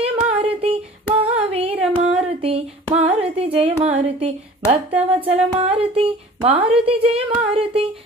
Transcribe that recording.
Maruti Mahavir Maruti Maruti Jaya Maruti Bhaktavatsala Maruti Maruti Jaya Maruti.